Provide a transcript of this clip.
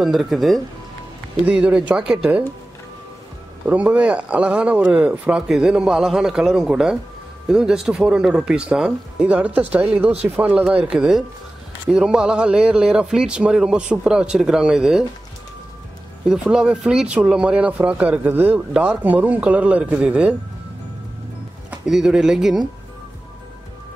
வந்திருக்குது. இது இதோடைய ஜாக்கெட்டு. ரொம்பவே அழகான ஒரு ஃப்ராக் இது. ரொம்ப அழகான கலரும் கூட. இதுவும் ஜஸ்ட் 400 ருபீஸ் தான். இது அடுத்த ஸ்டைல். இதுவும் ஷிஃபானில் தான் இருக்குது. இது ரொம்ப அழகாக லேயர் லேயராக ஃப்ளீட்ஸ் மாதிரி ரொம்ப சூப்பராக வச்சுருக்கிறாங்க. இது ஃபுல்லாகவே ஃப்ளீட்ஸ் உள்ள மாதிரியான ஃப்ராக்காக இருக்குது. டார்க் மரூன் கலரில் இருக்குது. இது இதோடைய லெகின்.